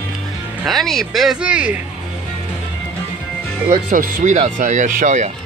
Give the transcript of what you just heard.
Honey, busy! It looks so sweet outside, I gotta show you.